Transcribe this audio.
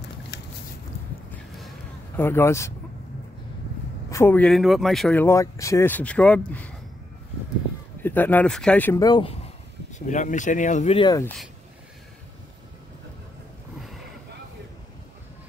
Alright guys, before we get into it, make sure you like, share, subscribe, hit that notification bell so we don't miss any other videos.